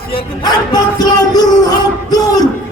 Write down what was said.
একমাত্র নুরুল হক নূর।